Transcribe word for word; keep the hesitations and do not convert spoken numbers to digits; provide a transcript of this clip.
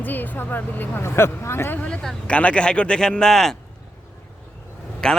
জি, সবার বিল্ডিং ভাঙা পড়বে। ভাঙাই হলে তার কানাকে হাইকোর্ট দেখেন না। কানা।